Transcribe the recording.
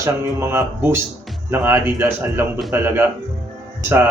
Siyang yung mga Boost ng Adidas, ang lambot talaga. Sa